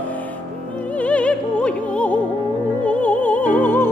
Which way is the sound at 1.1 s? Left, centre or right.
Centre.